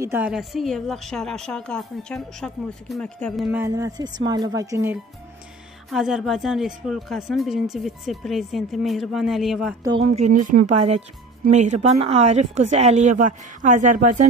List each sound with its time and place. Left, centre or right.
0.0 s a woman's voice: centre
9.8 s speech: right
10.2 s speech: right